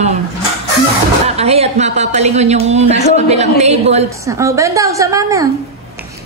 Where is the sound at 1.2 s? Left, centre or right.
Centre.